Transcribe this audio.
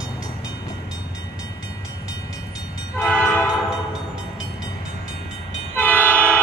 (no speech)